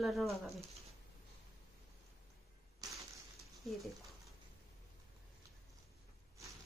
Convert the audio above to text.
Colour रहेगा भाई, ये देखो।